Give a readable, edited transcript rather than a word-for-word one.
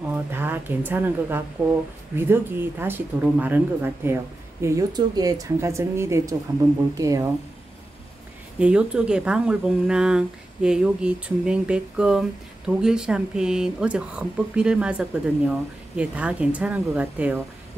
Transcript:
다 괜찮은 것 같고 위덕이 다시 도로 마른 것 같아요. 예, 요쪽에 창가 정리대 쪽 한번 볼게요. 예, 요쪽에 방울복랑, 예, 여기 춘맹백금, 독일 샴페인 어제 흠뻑 비를 맞았거든요. 예, 다 괜찮은 것 같아요.